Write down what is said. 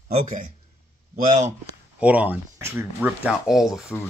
Okay. Well, hold on. Actually ripped out all the food.